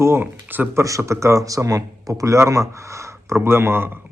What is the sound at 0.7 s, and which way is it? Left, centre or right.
Speech, right.